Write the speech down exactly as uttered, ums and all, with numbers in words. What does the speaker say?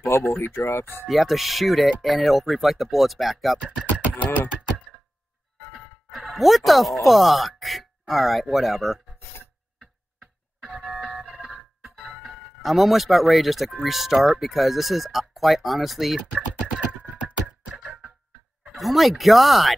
Bubble he drops. You have to shoot it, and it'll reflect the bullets back up. Uh. What the Oh. fuck? Alright, whatever. I'm almost about ready just to restart because this is uh, quite honestly... Oh my god!